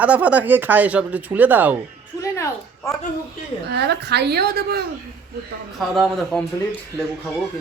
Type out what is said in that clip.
আদা ফাদা কে খায় সব একটু ছুলে দাও। ছুলে নাও। আবার খাইয়েও দেবো। খাওয়া দাওয়া আমাদের কমপ্লিট, লেবু খাবো।